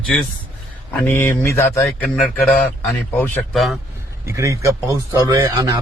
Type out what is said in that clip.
25 आणि मी जात आहे कन्नडकडं आणि पाहू शकता इकडे इतका पाऊस चालू आहे आणि.